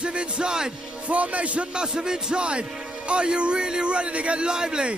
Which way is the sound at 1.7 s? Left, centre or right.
Right.